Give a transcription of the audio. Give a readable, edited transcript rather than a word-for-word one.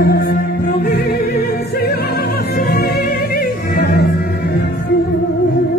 Provincias Unidas.